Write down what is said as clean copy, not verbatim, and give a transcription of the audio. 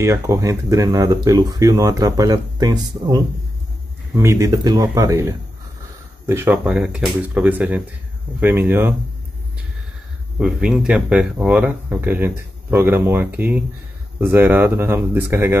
E a corrente drenada pelo fio não atrapalha a tensão medida pelo aparelho. Deixa eu apagar aqui a luz para ver se a gente vê melhor. 20 ampere hora é o que a gente programou aqui. Zerado, nós vamos descarregar.